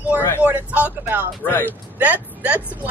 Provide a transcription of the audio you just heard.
More and more to talk about. So that's